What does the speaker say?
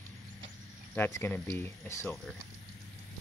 That's going to be a silver.